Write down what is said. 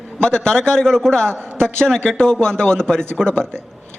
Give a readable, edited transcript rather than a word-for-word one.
ಮತ್ತು ತರಕಾರಿಗಳು ಕೂಡ ತಕ್ಷಣ ಕೆಟ್ಟು ಹೋಗುವಂಥ ಒಂದು ಪರಿಸ್ಥಿತಿ ಕೂಡ ಬರ್ತದೆ.